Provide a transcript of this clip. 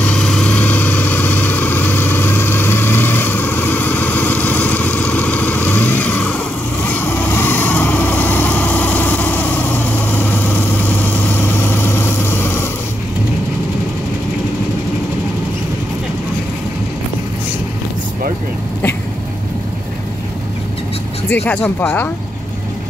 Smoking. Is it gonna catch on fire?